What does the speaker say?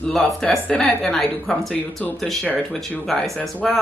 Love testing it, and I do come to YouTube to share it with you guys as well.